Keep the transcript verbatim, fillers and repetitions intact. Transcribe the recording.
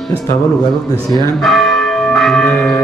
Estaba el lugar donde decían, donde